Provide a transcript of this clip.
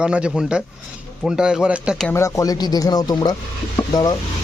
লাগানো আছে ফোনটায়। ফোনটা একবার একটা ক্যামেরা কোয়ালিটি দেখে নাও তোমরা, দাঁড়াও।